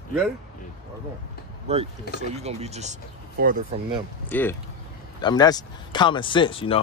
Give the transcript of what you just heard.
You ready? Yeah. All right, go on. Break. So you're gonna be just farther from them. Yeah. I mean, that's common sense, you know.